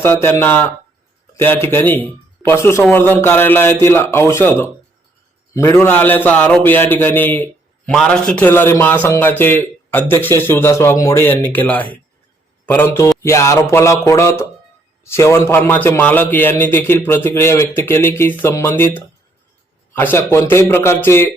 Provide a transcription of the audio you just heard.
त्यांना त्या ठिकाणी पशुसंवर्धन कार्यालयातील औषध मिळून आल्याचा आरोप या ठिकाणी महाराष्ट्र ठेलारी महासंघाचे अध्यक्ष शिवदास वाघमोडे यांनी केला आहे. परंतु या आरोपाला खोडत सेवन फार्माचे मालक यांनी देखील प्रतिक्रिया व्यक्त केली की संबंधित अशा कोणत्याही प्रकारचे.